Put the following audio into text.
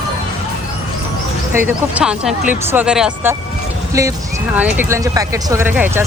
तर इथे खूप छान छान क्लिप्स वगैरे असतात. क्लिप्स आणि टिकल्यांचे पॅकेट्स वगैरे घ्यायचे.